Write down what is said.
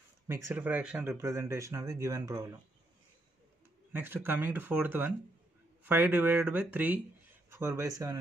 Mixed fraction representation of the given problem. Next coming to fourth one, 5 divided by 3 4 by 7.